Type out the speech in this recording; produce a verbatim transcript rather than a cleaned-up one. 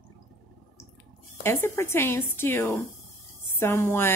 As it pertains to someone